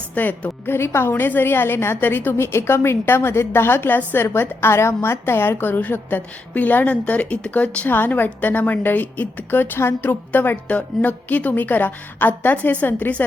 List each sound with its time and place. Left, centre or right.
0.1 s a woman's voice: left
7.9 s a woman's voice: left